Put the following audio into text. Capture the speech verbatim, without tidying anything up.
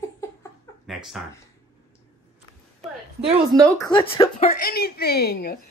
Next time. There was no clutch up or anything.